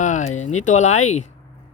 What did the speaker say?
นี่ตัวอะไร